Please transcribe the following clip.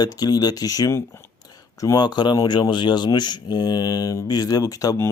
Etkili İletişim Cuma Karan hocamız yazmış. Biz de bu kitabımızı